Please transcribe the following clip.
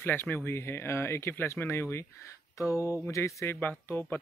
Flash में हुई है, एक ही फ्लैश में नहीं हुई। तो मुझे इससे एक बात तो पता।